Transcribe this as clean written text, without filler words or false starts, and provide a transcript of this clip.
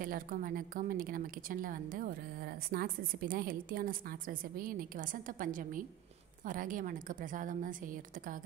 எல்லாருக்கும் வணக்கம். இன்றைக்கி நம்ம கிச்சனில் வந்து ஒரு ஸ்நாக்ஸ் ரெசிபி தான், ஹெல்த்தியான ஸ்நாக்ஸ் ரெசிபி. இன்றைக்கி வசந்த பஞ்சமி, வராகி அம்மனுக்கு பிரசாதம் தான் செய்கிறதுக்காக.